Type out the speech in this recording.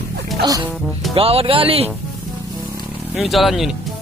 Ah, gawat kali. Ini jalannya nih.